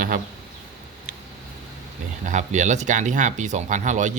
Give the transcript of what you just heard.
นะครับ นี่นะครับเหรียญรัชกาลที่ 5 ปี